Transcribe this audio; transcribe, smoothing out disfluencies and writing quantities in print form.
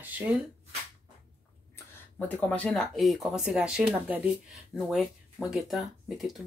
Rache l. Mwen te kòmanse rache l, n ap gade, nou wè, mwen gentan mete tout.